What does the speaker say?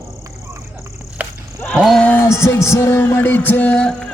സിക്സറും അടിച്ച്.